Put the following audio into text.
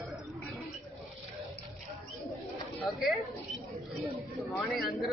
Okay, morning అందరూ.